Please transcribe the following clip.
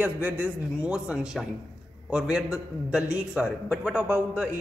Where there is more sunshine or where the lakes are. But what about the